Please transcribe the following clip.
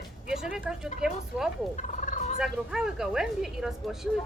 Wierzymy każdziutkiemu słowu. Zagruchały gołębie i rozgłosiły.